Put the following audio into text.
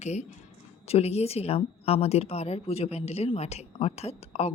চলে গিয়েছিলাম আমাদের পাড়ার পুজো প্যান্ডেলের মাঠে, অর্থাৎ।